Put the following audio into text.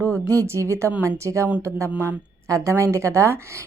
నీ జీవితం మంచిగా ఉంటుందమ్మా. అర్థమైంది కదా?